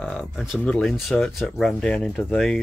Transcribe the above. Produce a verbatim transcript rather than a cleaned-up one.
Um, and some little inserts that run down into these.